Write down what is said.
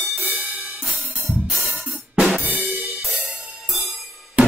(no speech)